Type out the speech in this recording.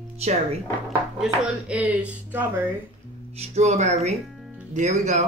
Cherry. This one is strawberry. Strawberry. There we go.